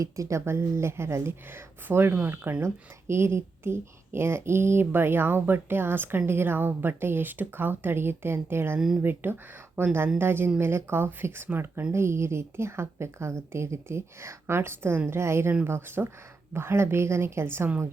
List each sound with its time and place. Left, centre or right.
0.0 s a woman's voice: right